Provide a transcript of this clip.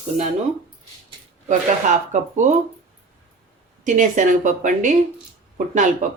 ఒక half cup తినే శనగపప్పు అండి, పుట్నాల పప్పు.